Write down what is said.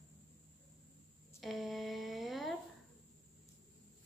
R.